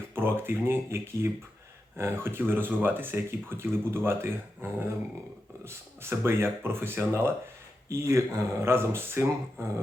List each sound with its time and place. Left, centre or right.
0.1 s speech: right